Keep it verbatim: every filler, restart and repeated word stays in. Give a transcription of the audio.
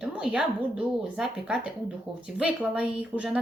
Тому я буду запікати у духовці. Виклала їх уже на